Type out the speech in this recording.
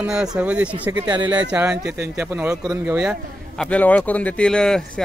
सर्व जे शिक्षक इथे आलेले आहेत शाळांचे, त्यांची आपण ओळख करून घेऊया. आपल्याला ओळख करून देतील.